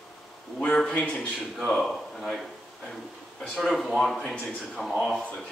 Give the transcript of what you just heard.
Where painting should go, and I sort of want painting to come off the